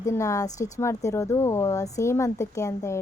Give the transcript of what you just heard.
ಇದನ್ನು ಸ್ಟಿಚ್ ಮಾಡ್ತಿರೋದು ಸೇಮಂತಕ್ಕೆ ಅಂತ.